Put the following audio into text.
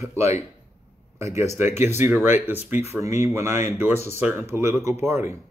Like, I guess that gives you the right to speak for me when I endorse a certain political party.